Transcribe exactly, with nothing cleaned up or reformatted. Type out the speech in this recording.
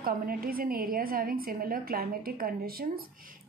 Communities in areas having similar climatic conditions.